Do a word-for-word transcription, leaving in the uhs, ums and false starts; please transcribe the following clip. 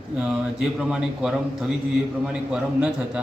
અ, જે પ્રમાણે કોરમ થવી જોઈએ એ પ્રમાણે કોરમ ન થતાં.